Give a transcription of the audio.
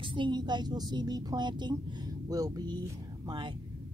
Next thing you guys will see me planting will be my